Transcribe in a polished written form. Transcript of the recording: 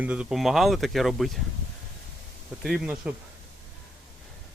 Не допомагали таке робити. Потрібно, щоб.